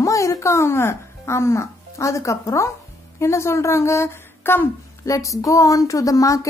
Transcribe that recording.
இருக்கான் அவன். ஆமா, அதுக்கப்புறம் என்ன சொல்றாங்க? Come, let's go on to the market.